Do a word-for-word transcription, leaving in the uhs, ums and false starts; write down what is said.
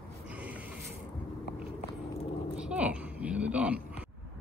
So, nearly done.